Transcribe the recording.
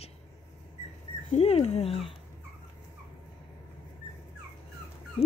Yeah.